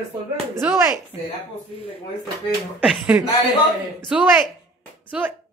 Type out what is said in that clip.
Sube. ¿Será posible con ese pelo? Dale, Sube. Sube.